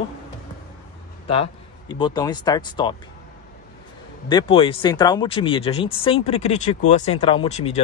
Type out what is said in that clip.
Tá? E botão Start Stop. Depois, central multimídia. A gente sempre criticou a central multimídia.